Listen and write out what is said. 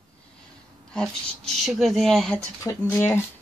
I have sugar there I had to put in there.